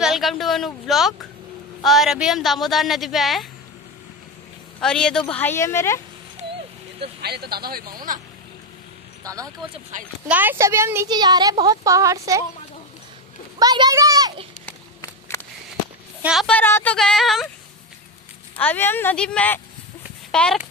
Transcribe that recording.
Welcome to Anu blog. और अभी हम दामोदर नदी पे आए हैं और ये दो भाई है मेरे। तो भाई तो दादा है मामू ना, दादा के बच्चे भाई। गाइस अभी हम नीचे जा रहे हैं बहुत पहाड़ से। Bye bye bye. यहाँ पर आ तो गए हम, अभी हम नदी में पैर।